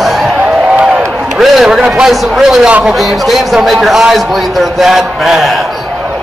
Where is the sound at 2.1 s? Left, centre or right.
Centre.